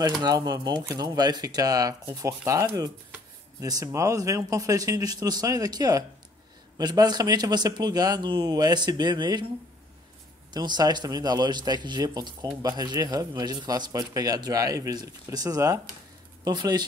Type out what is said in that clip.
Imaginar uma mão que não vai ficar confortável nesse mouse. Vem um panfletinho de instruções aqui, ó. Mas basicamente é você plugar no USB mesmo. Tem um site também da Logitech g.com/ghub. Imagino que lá você pode pegar drivers, o que precisar. Panfletinho.